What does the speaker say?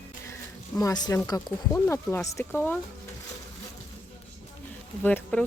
Маслянка кухонна пластикова. Верх.